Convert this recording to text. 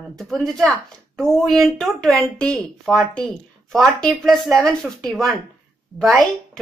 இது புரிஞ்சுச்சா? 2 into 20 40, 40 plus 11 51 by.